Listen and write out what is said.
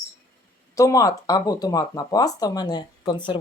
Томат або томатна паста, у мене консервована.